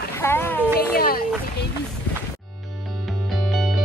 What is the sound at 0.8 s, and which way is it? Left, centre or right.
Speech, left.